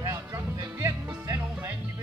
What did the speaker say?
How drunk they're getting, said old man.